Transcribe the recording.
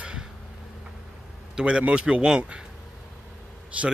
The way that most people won't. So